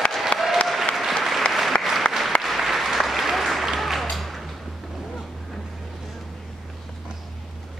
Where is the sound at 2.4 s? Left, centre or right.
Centre.